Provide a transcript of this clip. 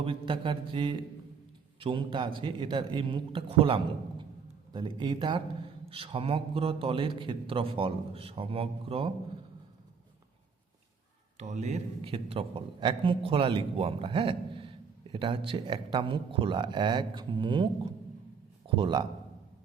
বৃত্তাকার যে চোঙটা আছে, এটার এই মুখটা খোলা মুখ, তাহলে এইটার সমগ্র তলের ক্ষেত্রফল, সমগ্র তলের ক্ষেত্রফল, এক মুখ খোলা লিখবো আমরা। হ্যাঁ, এটা হচ্ছে একটা মুখ খোলা, এক মুখ খোলা।